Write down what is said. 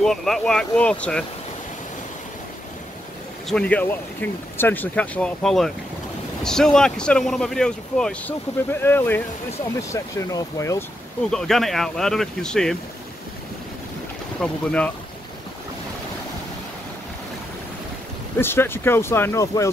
Want that white water is when you get a lot, you can potentially catch a lot of pollock. It's still, like I said on one of my videos before, it still could be a bit early on this section of North Wales. Oh, we've got a gannet out there, I don't know if you can see him. Probably not. This stretch of coastline in North Wales